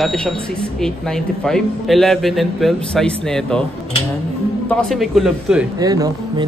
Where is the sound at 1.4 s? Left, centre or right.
Centre.